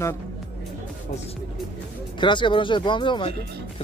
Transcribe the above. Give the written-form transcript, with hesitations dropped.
Kraska biron joy bormi yo'qmi aka?